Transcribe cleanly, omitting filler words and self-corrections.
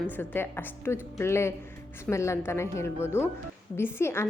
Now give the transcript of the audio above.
ಅನಿಸುತ್ತೆ, ಅಷ್ಟು ಒಳ್ಳೆ ಸ್ಮೆಲ್ ಅಂತಲೇ ಹೇಳ್ಬೋದು. ಬಿಸಿ.